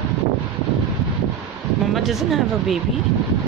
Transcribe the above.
Mama doesn't have a baby.